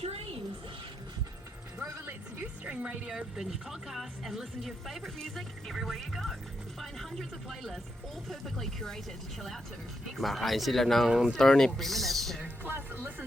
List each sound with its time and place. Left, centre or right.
2.6 s a sound: right
3.1 s speech: centre
10.2 s speech: centre
11.1 s speech: centre
11.3 s speech: centre
12.6 s speech: right